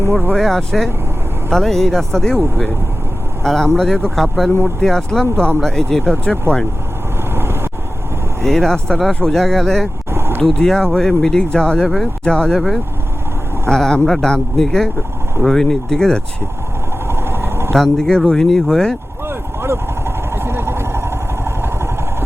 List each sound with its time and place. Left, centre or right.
0.3 s speech: centre
3.4 s speech: centre
7.3 s vehicle: right
8.4 s speech: centre
10.1 s a sound: right
10.4 s speech: centre
12.5 s speech: centre
17.1 s vehicle: right
17.7 s speech: centre
19.3 s vehicle: right